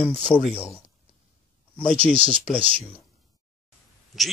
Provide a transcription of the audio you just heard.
For real. May Jesus bless you.